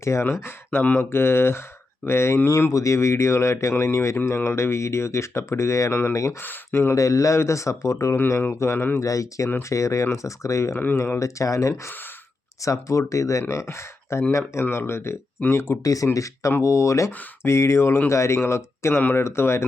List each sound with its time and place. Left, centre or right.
0.0 s speech: left
6.4 s speech: left
6.7 s speech: left
9.0 s speech: left
15.8 s speech: left